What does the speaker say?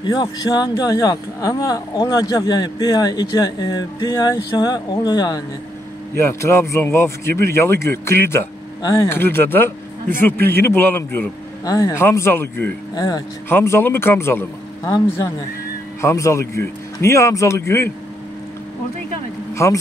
Yok, şu anda yok ama olacak yani bir ay sonra olur yani. Yani Trabzon Vakfıkebir Yalıköy, Klida. Aynen. Klida'da Yusuf Bilgin'i bulalım diyorum. Aynen. Hamzalı Köyü. Evet. Hamzalı mı Kamzalı mı? Hamzalı. Hamzalı Köyü. Niye Hamzalı Köyü? Orada ikamet ediyor. Hamza.